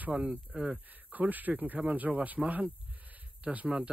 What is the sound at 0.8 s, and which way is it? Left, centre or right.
Speech, right.